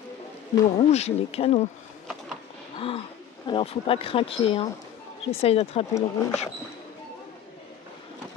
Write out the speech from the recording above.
Le rouge, il est canon. Alors, faut pas craquer, hein. J'essaye d'attraper le rouge.